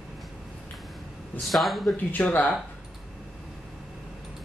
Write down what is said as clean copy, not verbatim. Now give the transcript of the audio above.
We'll start with the teacher app.